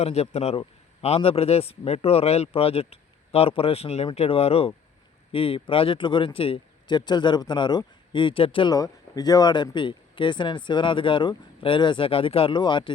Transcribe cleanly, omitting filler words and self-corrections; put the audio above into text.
అని చెప్తున్నారు. Andhra Pradesh metro rail project corporation limited వారు ఈ ప్రాజెక్టుల గురించి చర్చలు జరుపుతున్నారు. ఈ చర్చల్లో విజయవాడ ఎంపీ కేశినేని శివనాథ్ గారు, రైల్వే శాఖ అధికారులు, ఆర్టీసీ.